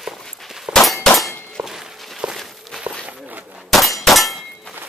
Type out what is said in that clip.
There we go.